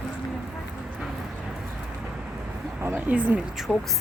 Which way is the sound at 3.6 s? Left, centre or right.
Centre.